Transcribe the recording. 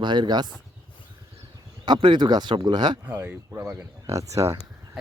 ভাইয়ের গাছ, আপনারই তো গাছ সবগুলো? হ্যাঁ। হ্যাঁ, এই পুরা বাগানে। আচ্ছা।